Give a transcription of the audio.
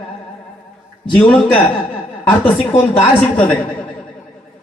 ಜೀವನಕ್ಕ ಅರ್ಥ ಸಿಕ್ಕೊಂದು ದಾರಿ ಸಿಗ್ತದೆ.